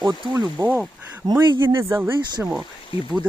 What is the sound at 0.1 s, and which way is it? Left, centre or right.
Speech, right.